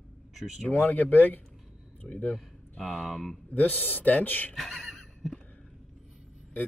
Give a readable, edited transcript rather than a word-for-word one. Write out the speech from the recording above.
True story. You want to get big? That's what you do. This stench.